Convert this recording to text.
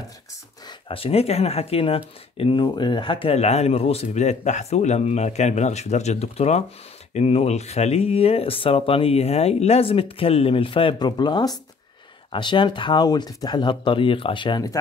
Matrix. عشان هيك إحنا حكينا انه حكى العالم الروسي في بداية بحثه لما كان بناقش في درجة الدكتوراه انه الخلية السرطانية هاي لازم تكلم ال fibroblast عشان تحاول تفتح لها الطريق عشان.